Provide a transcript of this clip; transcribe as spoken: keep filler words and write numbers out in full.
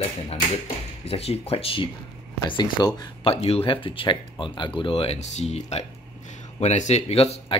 Less than hundred. It's actually quite cheap, I think so. But you have to check on Agoda and see, like when I say, because I.